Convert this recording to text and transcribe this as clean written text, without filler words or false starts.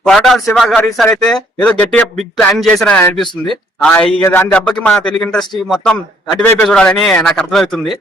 కొరటాల శివ గారు ఈసారి అయితే ఏదో గట్టిగా బిగ్ ప్లాన్ చేశారని అనిపిస్తుంది. ఇక దాని దెబ్బకి మన తెలుగు ఇండస్ట్రీ మొత్తం అటువైపే చూడాలని నాకు అర్థమవుతుంది.